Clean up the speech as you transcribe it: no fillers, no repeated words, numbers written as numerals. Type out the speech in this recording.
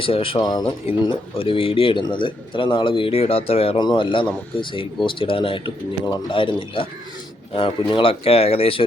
ശേഷമാണ് ഇന്ന് ഒരു വീഡിയോ ഇടുന്നത്. ഇത്ര നാൾ വീഡിയോ ഇടാത്ത വേറൊന്നുമല്ല, നമുക്ക് സെയിൽ പോസ്റ്റ് ഇടാനായിട്ട് കുഞ്ഞുങ്ങളുണ്ടായിരുന്നില്ല. കുഞ്ഞുങ്ങളൊക്കെ ഏകദേശം.